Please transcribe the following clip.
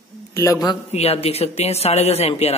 लगभग ये आप देख सकते हैं 10.5 एम्पियर।